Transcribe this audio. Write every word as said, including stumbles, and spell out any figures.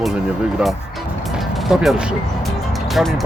Może nie wygra. Kto pierwszy? Kamień.